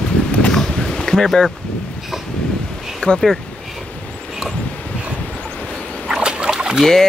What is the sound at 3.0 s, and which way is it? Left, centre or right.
Speech, left.